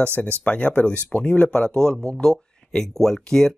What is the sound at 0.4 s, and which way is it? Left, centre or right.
Speech, left.